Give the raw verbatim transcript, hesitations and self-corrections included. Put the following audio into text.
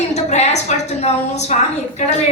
ఇంత ప్రయాసపడుతున్నాము, స్వామి ఎక్కడ.